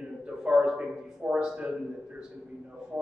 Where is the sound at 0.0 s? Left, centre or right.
Centre.